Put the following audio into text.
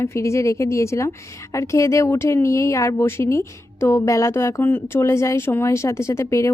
ফ্রিজে রেখে দিয়েছিলাম। আর খেয়ে দিয়ে উঠে নিয়েই আর বসিনি। তো বেলা তো এখন চলে যায় সময়ের সাথে সাথে, পেরে।